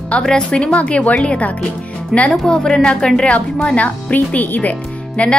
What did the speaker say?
ಅವರ ಸಿನಿಮಾಗೆ ಒಳ್ಳೆಯದಾಗ್ಲಿ. ನನಗೂ ಅವರನ್ನ ಕಂಡ್ರೆ ಅಭಿಮಾನ, ಪ್ರೀತಿ ಇದೆ. ನನ್ನ